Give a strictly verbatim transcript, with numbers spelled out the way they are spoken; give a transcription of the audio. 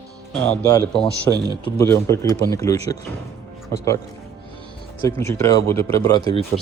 А далі по машині. Тут буде вам прикріплений ключик. Ось так. Цей ключик треба буде прибрати від.